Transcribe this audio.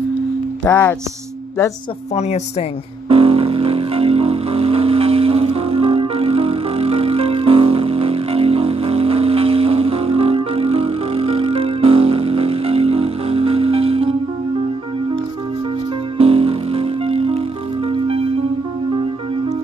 That's the funniest thing.